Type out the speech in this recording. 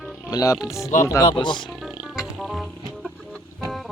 Malapit Gwapo, matapos.